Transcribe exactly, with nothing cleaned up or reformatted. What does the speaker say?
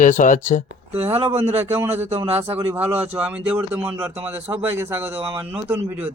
সরাচ্ছে। তো হ্যালো বন্ধুরা, কেমন আছো তোমরা? আশা করি ভালো আছো। আমি দেবব্রত মন্ডল, তোমাদের সবাইকে স্বাগত আমার নতুন ভিডিও।